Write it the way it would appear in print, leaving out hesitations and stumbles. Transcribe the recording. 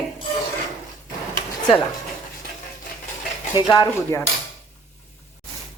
चला, हे गार होऊ द्या आता.